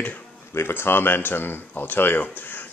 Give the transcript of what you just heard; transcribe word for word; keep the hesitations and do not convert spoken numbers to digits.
Leave a comment and I'll tell you.